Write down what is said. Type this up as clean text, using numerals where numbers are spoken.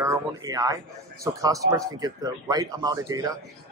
Our own AI, so customers can get the right amount of data.